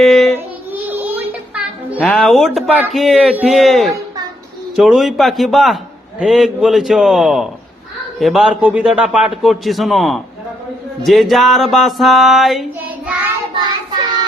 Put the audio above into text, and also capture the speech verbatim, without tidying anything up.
উট পাখি। হ্যাঁ, উট পাখি, ঠিক। চড়ুই পাখি, বাহ, ঠিক বলেছ। এবার কবিতাটা পাঠ করছি, শোনো। যে যার বাসায়। যে যার বাসায়।